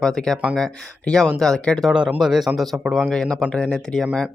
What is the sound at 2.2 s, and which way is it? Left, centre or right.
Speech, centre.